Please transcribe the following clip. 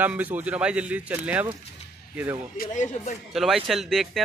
हम भी सोच रहे हैं भाई जल्दी चल रहे हैं अब। ये देखो चलो भाई चल देखते हैं।